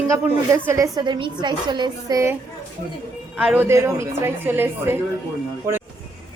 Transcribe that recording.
Singapore noodles চলে এসছে, ওদের মিক্স রাইস চলে এসছে, আর ওদেরও মিক্স রাইস চলে এসছে।